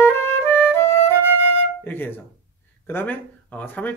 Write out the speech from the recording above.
이렇게 해서 그 다음에 3일.